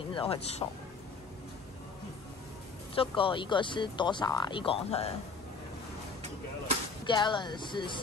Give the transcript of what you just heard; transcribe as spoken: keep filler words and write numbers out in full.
真的会臭。这个一个是多少啊？一公升？Gallon 是。